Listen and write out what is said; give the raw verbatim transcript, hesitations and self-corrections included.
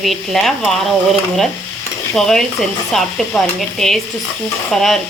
வீட்டில் வாரம் ஒரு முறை துவையல் செஞ்சு சாப்பிட்டு பாருங்கள், டேஸ்ட்டு சூப்பராக இருக்கும்.